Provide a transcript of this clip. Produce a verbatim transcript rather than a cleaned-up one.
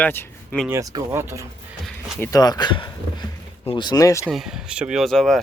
Міні-ескаватором. І так, гусеничний, щоб його завести.